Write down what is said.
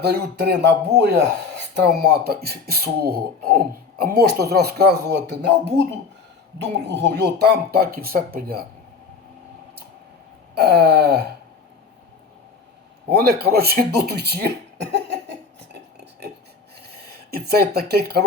Дають три набоя з травмата і свого. Ну, а може, хтось розказувати не буду. Думаю, його там так і все понятно. Вони, коротше, йдуть у тір. І цей такий, коротше,